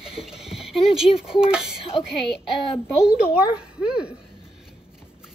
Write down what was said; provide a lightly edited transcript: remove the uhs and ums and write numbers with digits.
Energy, of course. Okay, Boldore.